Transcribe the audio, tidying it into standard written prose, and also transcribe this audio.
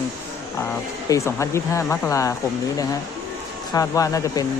ปี 2025 มกราคมนี้นะฮะ คาดว่าน่าจะเป็น